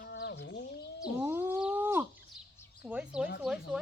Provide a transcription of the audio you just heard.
โอ้ โอ้ สวยสวยสวยสวย